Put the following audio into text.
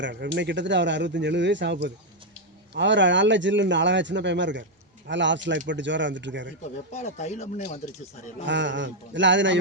இன்னும் கிட்டத்தட்ட அவர் 65-70 வயசு ஆக போகுது. அவர் நல்ல சில்லுன்னு அழகாக சின்ன பையமாக இருக்கார். நல்லா ஆஃப் ஸ்லாக் போட்டு ஜோராக வந்துட்டு இருக்காரு. இப்போ வெப்பால தைலம்னே வந்துருச்சு சார். இல்லை, அது நான்.